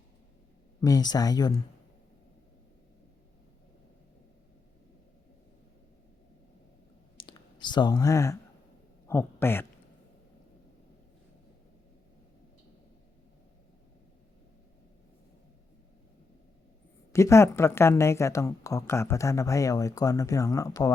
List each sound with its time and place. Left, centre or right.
0.8 s speech: centre
7.2 s clicking: centre
9.0 s a man's voice: centre
17.1 s speech: centre